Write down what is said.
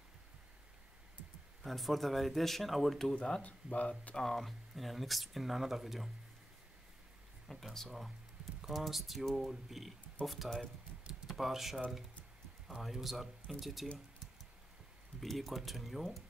And for the validation, I will do that, but in another video. Okay, so const u be of type partial user entity be equal to new.